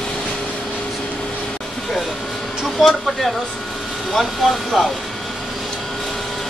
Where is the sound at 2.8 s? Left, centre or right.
Centre.